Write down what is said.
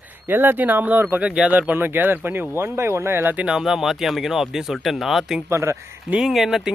எல்லாத்தையும் நாம தான் ஒரு பக்கம் கேதர் பண்ணணும். கேதர் பண்ணி ஒன் பை ஒன்னாக எல்லாத்தையும் நாம தான் மாற்றி அமைக்கணும் அப்படின்னு சொல்லிட்டு நான் திங்க் பண்ணுறேன். நீங்கள் என்ன திங்க்